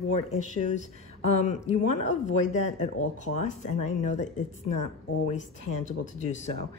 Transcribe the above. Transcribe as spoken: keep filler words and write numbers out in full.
Wart issues. Um, you wanna avoid that at all costs, and I know that it's not always tangible to do so.